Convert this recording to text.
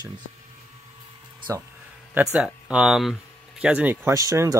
So that's that. If you guys have any questions,